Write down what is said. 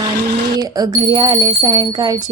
आणि मी घरी आले सायंकाळची.